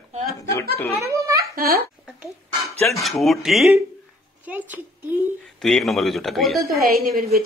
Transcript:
झूठू। हाँ? चल झूठी। चल छुट्टी। तू एक नंबर की झूठा करी है। बोतल तो है ही नहीं मेरी बेटी।